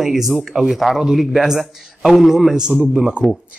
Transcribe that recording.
يأذوك أو يتعرضوا ليك بأذى أو إن هم يصيبوك بمكروه.